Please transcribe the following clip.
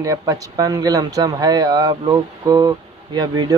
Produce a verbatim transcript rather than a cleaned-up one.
या पचपन के लमसम है। आप लोग को यह वीडियो।